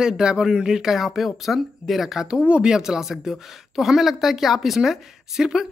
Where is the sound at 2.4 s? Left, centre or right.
Right.